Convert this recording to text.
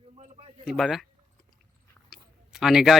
ही बघा आणि गाडी.